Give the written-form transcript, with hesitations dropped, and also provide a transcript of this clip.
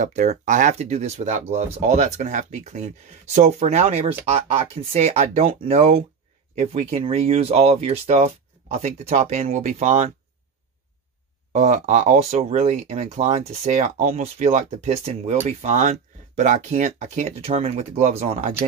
Up there. I have to do this without gloves. All that's going to have to be clean. So for now, neighbors, I can say I don't know if we can reuse all of your stuff. I think the top end will be fine. I also really am inclined to say I almost feel like the piston will be fine, but I can't determine with the gloves on. I